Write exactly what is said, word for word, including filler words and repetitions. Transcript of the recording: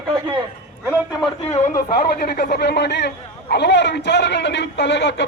ವಿನಂತಿ ಮಾಡ್ತೀವಿ. ಒಂದು ಸಾರ್ವಜನಿಕ ಸಭೆ ಮಾಡಿ ಹಲವಾರು ವಿಚಾರಗಳನ್ನ ನೀವು ತಲೆಗೆ.